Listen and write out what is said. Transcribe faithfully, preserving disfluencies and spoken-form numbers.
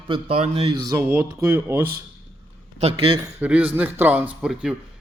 Питання із заводкою ось таких різних транспортів.